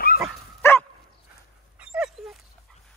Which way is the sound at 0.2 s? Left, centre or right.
Centre.